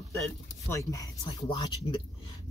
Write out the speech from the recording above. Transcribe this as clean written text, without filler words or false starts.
It's like, man, it's like watching the.